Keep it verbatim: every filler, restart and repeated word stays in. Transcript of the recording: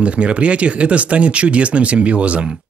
Мероприятиях это станет чудесным симбиозом.